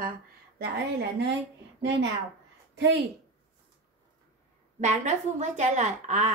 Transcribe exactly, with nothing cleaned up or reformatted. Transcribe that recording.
Là ở đây là nơi nơi nào? Thì bạn đối phương phải trả lời à.